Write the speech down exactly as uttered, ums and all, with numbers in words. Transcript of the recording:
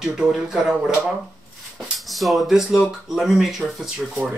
Tutorial कर रहा हूँ, whatever. So this look, let me make sure if it's recording.